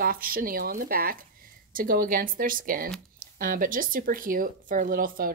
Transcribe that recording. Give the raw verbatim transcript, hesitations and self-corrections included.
Soft chenille on the back to go against their skin, uh, but just super cute for a little photo.